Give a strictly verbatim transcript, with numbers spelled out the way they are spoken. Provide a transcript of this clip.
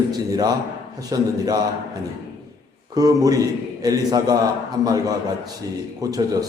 지니라 하셨느니라 하니 그 물이 엘리사가 한 말과 같이 고쳐졌.